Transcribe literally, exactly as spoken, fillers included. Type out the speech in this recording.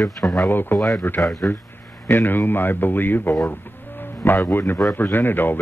For my local advertisers, in whom I believe, or I wouldn't have represented all